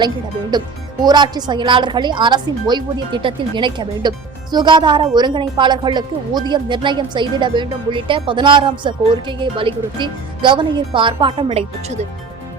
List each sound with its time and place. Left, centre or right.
1.0 s a woman's voice: centre